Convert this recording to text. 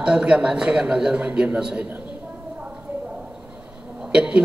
मान्छेका नजरमा गिर्न छैन। यति।